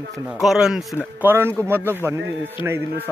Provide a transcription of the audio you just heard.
करण सुना, करणको मतलब भन्ने सुनाइदिनु।